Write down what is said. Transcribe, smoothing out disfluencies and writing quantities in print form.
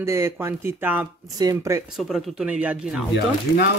Quantità sempre, soprattutto nei viaggi in auto.